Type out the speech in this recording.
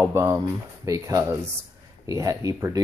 Album because he produced.